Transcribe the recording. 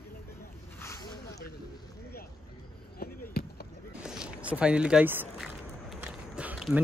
So finally guys.